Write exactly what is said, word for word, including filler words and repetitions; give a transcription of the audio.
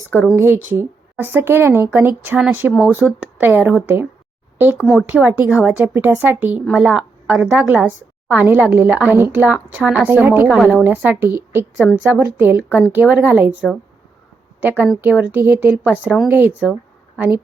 करून घ्यायची. असं केल्याने कणिक छान अशी मऊसूत तयार होते. एक मोठी वाटी गव्हाच्या पिठासाठी मला अर्धा ग्लास पाणी लागलेलं आहे. कणिकला छान असं मऊ बनवण्यासाठी एक चमचाभर तेल कणकेवर घालायचं. त्या कणकेवरती हे तेल पसरवून घ्यायचं आणि.